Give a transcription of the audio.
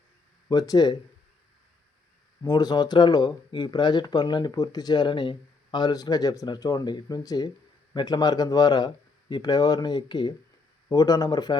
వచ్చే 3 సంవత్సరాల్లో ఈ ప్రాజెక్ట్ పనులన్నీ పూర్తి చేయాలని ఆలోచనగా చెప్తున్నారు. చూడండి, ఇటు నుంచి మెట్ల మార్గం ద్వారా ఈ ఫ్లైఓవర్ని ఎక్కి 1వ నెంబర్.